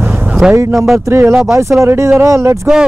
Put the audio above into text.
Ride number 3. ಎಲ್ಲ boys ಎಲ್ಲ ready ಇದಾರೆ, let's go.